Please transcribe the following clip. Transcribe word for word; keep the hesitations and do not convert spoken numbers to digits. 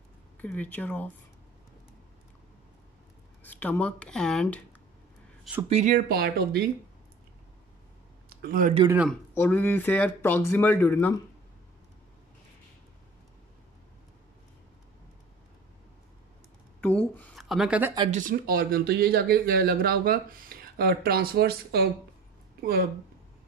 Curvature of stomach and superior part of the uh, duodenum, or we will say at proximal duodenum to, अब मैं कहता हूँ adjacent organ, तो ये जाके लग रहा होगा ट्रांसवर्स।